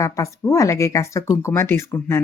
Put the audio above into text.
పసుపు అలాగే కాస్త కుంకుమ తీసుకుంటున్నాను.